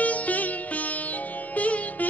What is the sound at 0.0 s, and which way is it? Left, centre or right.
Music, left.